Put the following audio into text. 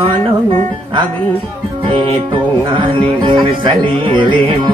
Agi itunganin salili.